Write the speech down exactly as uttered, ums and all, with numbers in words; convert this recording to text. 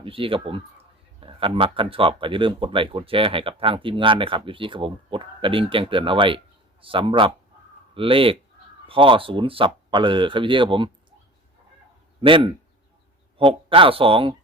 FC กับผม คันมักคันชอบก็อย่าลืมกดไลค์กดแชร์ให้กับทางทีมงานนะครับ FC กับผมกดกระดิ่งแจ้งเตือนเอาไว้สำหรับ เลขพ่อศูนย์สับเปลือครับ FC กับผม เน้น หกเก้าสอง